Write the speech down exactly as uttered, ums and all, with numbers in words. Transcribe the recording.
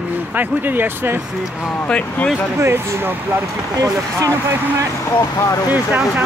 Like we did yesterday. Casino, But here's the bridge. Casino, a lot of people call it Here's the casino parking lot. Or part Here's downtown.